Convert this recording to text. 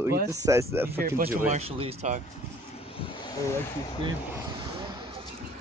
Look at the size of that fucking You hear a bunch of joint. Marshallese talk. Oh, actually scream.